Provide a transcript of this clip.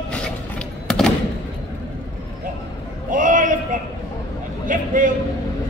Left front, left rail.